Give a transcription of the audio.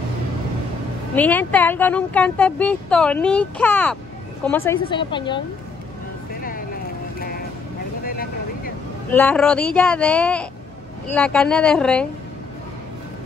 Mi gente, algo nunca antes visto. Kneecap. ¿Cómo se dice eso en español? No sé, algo de la rodilla. La rodilla de la carne de res.